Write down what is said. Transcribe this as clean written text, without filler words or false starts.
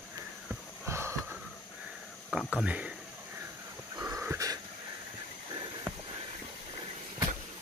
깜깜해.